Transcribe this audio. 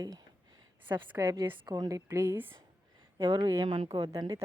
Subscribe చేసుకోండి please. ఎవరు ఏమనుకోవద్దండి.